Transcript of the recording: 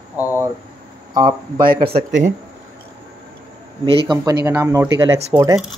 और आप बाय कर सकते हैं। मेरी कंपनी का नाम नॉटिकल एक्सपोर्ट है।